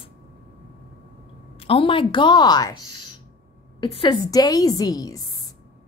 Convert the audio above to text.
Oh my gosh. It says daisies.